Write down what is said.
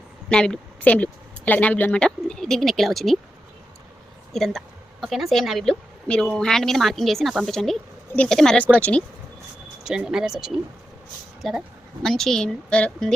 Navy blue, same blue, ఇలాగ navy blue అనమాట. దీనికి నెక్ ఇలా వచ్చింది ఇదంతా, ఓకేనా? Same navy blue. మీరు హ్యాండ్ మీద మార్కింగ్ చేసి నాకు పంపించండి. దీనికైతే మిర్రర్స్ కూడా వచ్చినాయి చూడండి, మిర్రర్స్ వచ్చినాయి. ఇట్లాగా మంచి ఉంది.